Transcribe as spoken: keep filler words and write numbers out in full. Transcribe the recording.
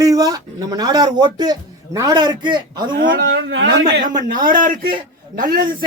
தெளிவா நம்ம நாடார் ஓட்டு நாடாருக்கு, அதுவும் நம்ம நம்ம நாடாருக்கு நல்லது.